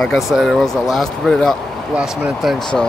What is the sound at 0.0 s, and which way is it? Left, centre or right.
Speech, centre.